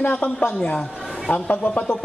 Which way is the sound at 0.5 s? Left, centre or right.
Left.